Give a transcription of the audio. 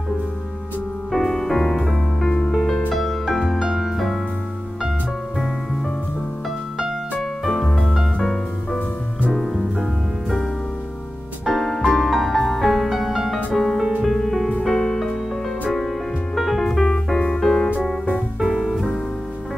(no speech)